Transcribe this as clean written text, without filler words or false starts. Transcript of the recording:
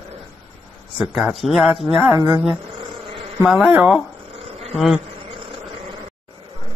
是嘎叽呀叽呀这些，麻辣哟，嗯。